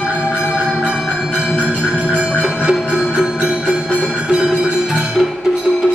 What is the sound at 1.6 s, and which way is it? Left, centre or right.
Music, right.